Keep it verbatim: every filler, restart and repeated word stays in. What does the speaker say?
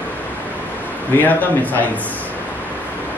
We have the missiles.